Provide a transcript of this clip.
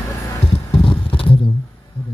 Hello.